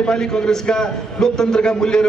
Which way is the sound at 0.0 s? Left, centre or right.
Centre.